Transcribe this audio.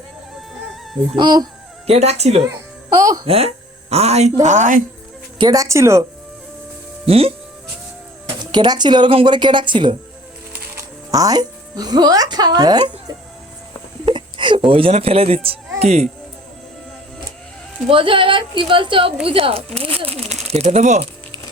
ও। কে ডাকছিল? ও। হ্যাঁ, আয় আয়। কে ডাকছিল? হুম, কে ডাকছিল ওরকম করে? কে ডাকছিল? আয়। ও খাওয়া। হ্যাঁ, ওই জন্য ফেলে দিচ্ছি। কি? বোঝো এবার কি বলছো, বুঝাও, বুঝো তুমি। কেটে দেবো?